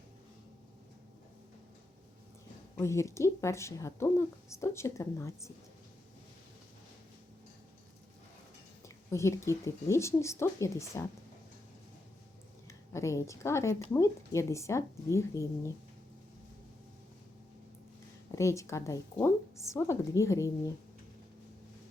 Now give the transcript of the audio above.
Огірки перший гатунок 114. Огірки тепличні 150. Редька Редмит 52 гривні. Редька дайкон 42 гривні.